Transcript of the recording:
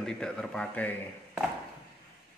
Tidak terpakai.